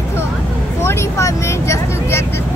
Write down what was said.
Took 45 minutes just to get this.